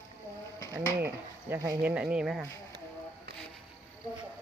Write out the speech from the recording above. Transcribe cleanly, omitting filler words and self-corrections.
อันนี้อยากให้เห็นอันนี้ไหมคะ